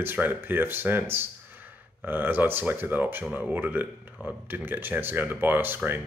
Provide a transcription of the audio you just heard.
Straight at pfSense. As I'd selected that option when I ordered it, I didn't get a chance to go into BIOS screen.